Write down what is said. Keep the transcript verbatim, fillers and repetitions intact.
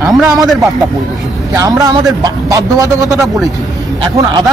আমরা আমাদের বার্তা পরিবেশন করেছি, আমরা আমাদের বাধ্যবাধকতাটা বলেছি। এখন আদালত।